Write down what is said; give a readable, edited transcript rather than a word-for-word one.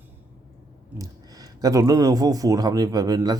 กระตุกเรื่องเรื่องฟูฟูนะครับนี่เป็นลัก